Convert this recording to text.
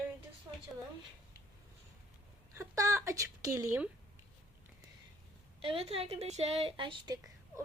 Videosunu açalım. Hatta açıp geleyim. Evet arkadaşlar, açtık.